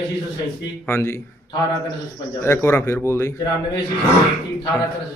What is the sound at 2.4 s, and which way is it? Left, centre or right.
Speech, left.